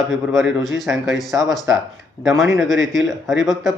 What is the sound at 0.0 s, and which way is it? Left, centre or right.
Speech, centre.